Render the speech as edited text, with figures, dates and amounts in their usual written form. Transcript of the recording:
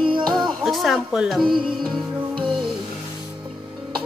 Example lang.